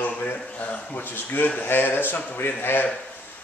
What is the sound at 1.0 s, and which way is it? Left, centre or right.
A man's voice, left.